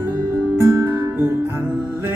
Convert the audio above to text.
Og alle.